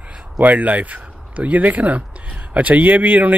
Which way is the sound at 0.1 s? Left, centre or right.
Right.